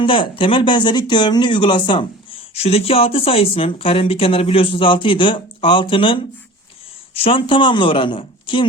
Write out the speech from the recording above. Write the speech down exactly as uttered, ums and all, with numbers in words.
Temel benzerlik teoremini uygulasam. Şuradaki altı sayısının karenin bir kenarı biliyorsunuz altı idi. altının şu an tamamlı oranı. Kim?